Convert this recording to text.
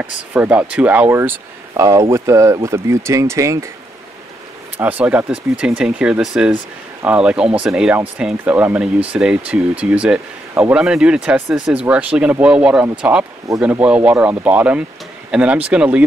For about 2 hours with a butane tank. So I got this butane tank here. This is like almost an 8-ounce tank that what I'm going to use today to use it. What I'm going to do to test this is we're actually going to boil water on the top. We're going to boil water on the bottom, and then I'm just going to leave